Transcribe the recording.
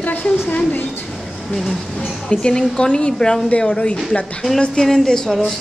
Traje un sándwich. Miren. Y tienen Connie Brown de oro y plata. También los tienen de Swarovski.